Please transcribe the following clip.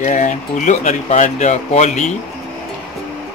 Pulut daripado kuali.